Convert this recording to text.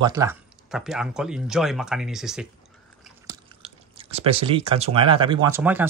Buatlah. Tapi Uncle enjoy makan ini sisik. Especially ikan sungai lah, tapi bukan semua ikan.